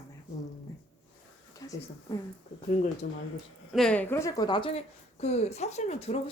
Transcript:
않아요. 이렇게 하시면. 그래서 그런 걸 좀 알고 싶어요. 네, 그러실 거예요. 나중에 그 사업 설명 들어보시면.